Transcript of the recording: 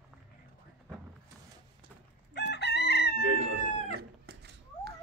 بیدم.